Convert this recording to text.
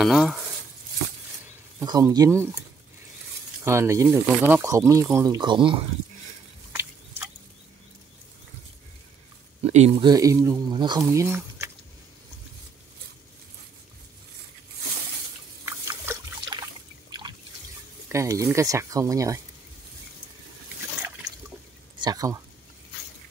Nó không dính. Thôi là dính được con cá lóc khủng với con lươn khủng. Nó im ghê im luôn mà nó không dính. Cái này dính cái sặc không cả nhà ơi. Sặc không à?